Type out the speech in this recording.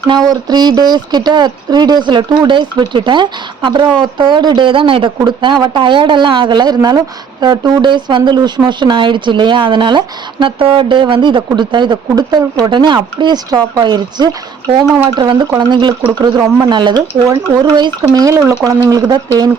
நான் ஒரு 3 டேஸ் கிட்ட, 3 டேஸ் இல்லை, 2 டேஸ் விட்டுட்டேன். அப்புறம் தேர்டு டே தான் நான் இதை கொடுத்தேன். அவள் டயர்டெல்லாம் ஆகலை, இருந்தாலும் 2 டேஸ் வந்து லூஸ் மோஷன் ஆயிடுச்சு இல்லையா, அதனால் நான் தேர்ட் டே வந்து இதை கொடுத்தேன். இதை கொடுத்த உடனே அப்படியே ஸ்டாப் ஆயிருச்சு. ஓம வாட்டர் வந்து குழந்தைங்களுக்கு கொடுக்குறது ரொம்ப நல்லது. ஒரு வயசுக்கு மேலே உள்ள குழந்தைங்களுக்கு தான் தேன்.